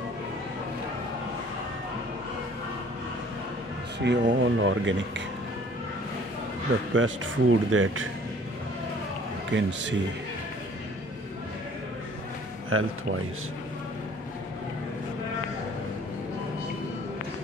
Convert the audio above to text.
See, all organic. The best food that you can see health wise.